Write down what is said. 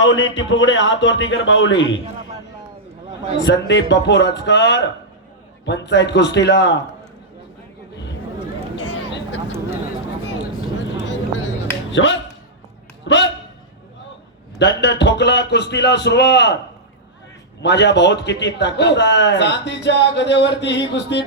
बाहुली टिपुगडे, हात वरती कर बाहुली. संदीप बापू राजकर पंचायत कुस्तीला. शबास, शबास. दंड ठोकला, कुस्तीला सुरुवात. माझ्या भाऊत किती ताकद आहे. चांदीच्या गदेवरती ही कुस्ती.